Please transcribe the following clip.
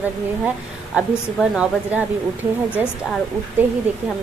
भीड़ है। अभी सुबह 9 बज रहा है, अभी उठे हैं जस्ट, और उठते ही देखिए हम।